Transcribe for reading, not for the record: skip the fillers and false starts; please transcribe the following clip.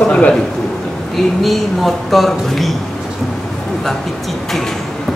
Pribadi. Ini motor beli, tapi cicil.